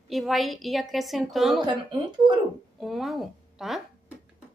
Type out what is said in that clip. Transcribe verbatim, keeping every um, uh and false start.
E vai ir acrescentando... Colocando um por um. Um a um, tá?